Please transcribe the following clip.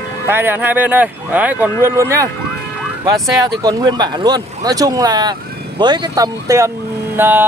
Tay đèn hai bên đây. Đấy, còn nguyên luôn nhá. Và xe thì còn nguyên bản luôn. Nói chung là với cái tầm tiền.